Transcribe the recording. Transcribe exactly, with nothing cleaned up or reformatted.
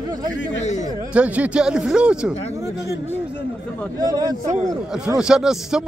انت جيتي على الفلوس. الفلوس أنا.